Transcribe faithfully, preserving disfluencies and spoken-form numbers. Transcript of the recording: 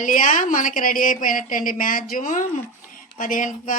మనకి ready అయిపోయినట్టండి. Maximum పదిహేను.